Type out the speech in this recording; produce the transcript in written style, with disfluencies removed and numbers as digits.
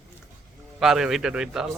பாருங்க, wait and wait தான்.